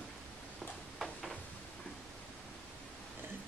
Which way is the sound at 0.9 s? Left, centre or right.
Centre.